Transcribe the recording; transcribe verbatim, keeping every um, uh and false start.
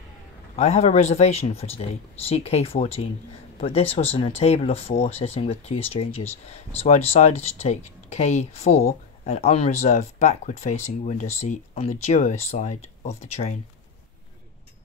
I have a reservation for today, seat K fourteen, but this was in a table of four sitting with two strangers, so I decided to take K four, an unreserved backward-facing window seat on the duo side of the train.